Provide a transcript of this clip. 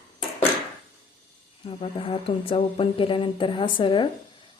हा बघा, हा तुमचा ओपन केल्यानंतर हा सरळ.